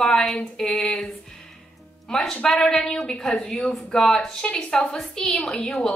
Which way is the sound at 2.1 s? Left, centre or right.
Centre.